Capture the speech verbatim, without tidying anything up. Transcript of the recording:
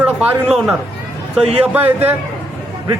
కూడా ఫారిన్లో ఉన్నారు. సో ఈ అబ్బాయి అయితే.